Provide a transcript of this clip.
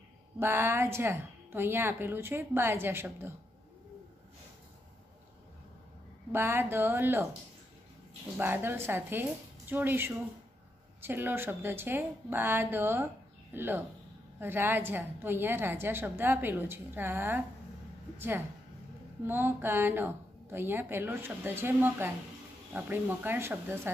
બાજા, તો અહીંયા આપેલું છે બાજા શબ્દ. બાદલ, તો બાદલ સાથે જોડીશું. છેલ્લો શબ્દ છે બાદલ. રાજા, તો અહીંયા રાજા શબ્દ આપેલો છે, રાજા. મકાન, તો અહીંયા પહેલો શબ્દ છે મકાન, તો આપણે મકાન શબ્દ સાથે.